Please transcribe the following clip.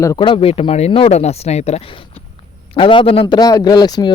ಎಲ್ಲರೂ ಕೂಡ ವೇಟ್ ಮಾಡಿ ನೋಡೋಣ ಸ್ನೇಹಿತರೆ. ಅದಾದ ನಂತರ ಗೃಹಲಕ್ಷ್ಮಿ.